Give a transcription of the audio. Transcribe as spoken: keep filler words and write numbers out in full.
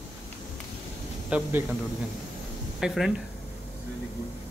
Tub ಬೇಕಂತ ಹುಡುಗನ್. My friend. Really good.